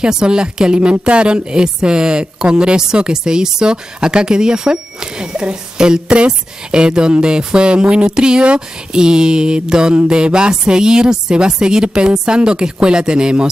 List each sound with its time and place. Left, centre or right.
0.0 s speech: centre